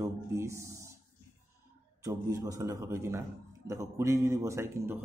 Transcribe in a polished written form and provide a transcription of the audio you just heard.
24 24 বসালে হবে কি না। দেখো 20 যদি বসাই কিন্তু।